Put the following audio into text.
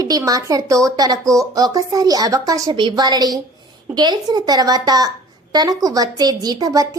రెడ్డి మాట్లాడుతూ తనకు ఒకసారి అవకాశం ఇవ్వాలని, గెలిచిన తర్వాత తనకు వచ్చే జీతభత్యాలు.